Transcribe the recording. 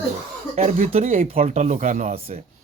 এর ভিতরেই এই ফলটা লুকানো আছে।